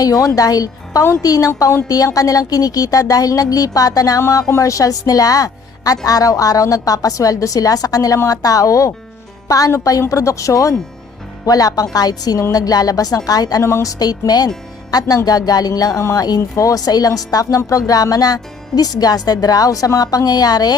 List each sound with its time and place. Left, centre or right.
0.0 s a woman's voice: left
4.2 s speech: left
4.6 s a woman's voice: left
9.5 s a woman's voice: left
10.1 s speech: left
11.4 s speech: left
13.6 s speech: left
13.8 s speech: left
16.1 s speech: left